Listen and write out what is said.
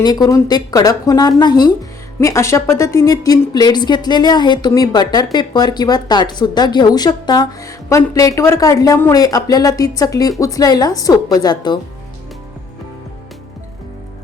जेणेकरून ते कडक होणार नाही. मी अशा पद्धतीने 3 प्लेट्स घेतलेले आहेत. तुम्ही बटर पेपर किंवा ताटसुद्धा घेऊ शकता, पण प्लेटवर काढल्यामुळे आपल्याला ती चकली उचलायला सोपं जातं.